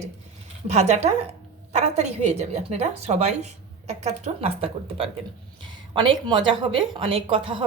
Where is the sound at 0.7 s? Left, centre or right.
Right.